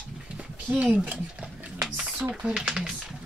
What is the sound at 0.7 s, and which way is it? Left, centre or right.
Speech, right.